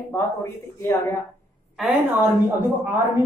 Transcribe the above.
बात हो रही थी, ए आ गया। एन आर्मी, अब देखो आर्मी।